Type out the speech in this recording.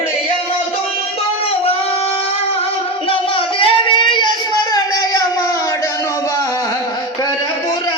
ತುಂಬನು ಬಾ, ನಮ್ಮ ದೇವಿಯ ಸ್ಮರಣೆಯ ಮಾಡನು ಬಾ, ಕರಪುರ.